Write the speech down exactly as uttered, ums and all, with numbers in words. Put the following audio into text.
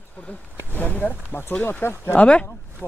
अबे।